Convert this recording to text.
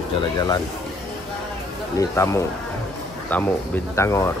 Jalan-jalan. Ini tamu Bintangor.